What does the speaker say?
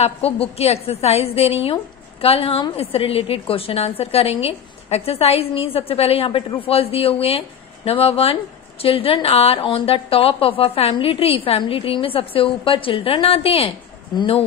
आपको बुक की एक्सरसाइज दे रही हूँ, कल हम इससे related question answer करेंगे। एक्सरसाइज मीन सबसे पहले यहाँ पे ट्रू फॉल्स दिए हुए हैं। Number 1, children are on the top of a family tree. Family tree में सबसे ऊपर चिल्ड्रन आते हैं? नो।